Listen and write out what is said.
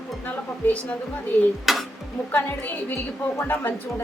పుట్నాల పప్పు వేసినందుకు అది ముక్క అనేది విరిగిపోకుండా మంచిగా ఉంటుంది.